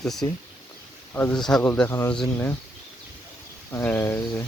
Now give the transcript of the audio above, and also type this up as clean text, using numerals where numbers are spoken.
আর কিছু ছাগল দেখানোর জন্য।